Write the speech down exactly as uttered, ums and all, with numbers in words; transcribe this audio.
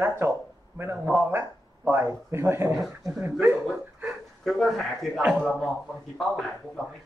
แล้วจบไม่ต้องมองละปล่อย คือสมมติ คือปัญหาคือเราเรามองบางทีเป้าหมายปุ๊บเราไม่